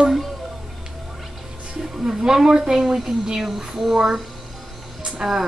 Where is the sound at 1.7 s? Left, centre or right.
Centre.